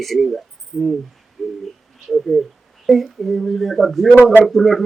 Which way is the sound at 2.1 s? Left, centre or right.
Centre.